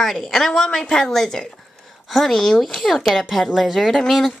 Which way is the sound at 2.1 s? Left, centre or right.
Centre.